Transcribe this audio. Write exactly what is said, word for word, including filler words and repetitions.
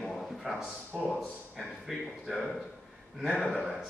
From spots and free of dirt, nevertheless.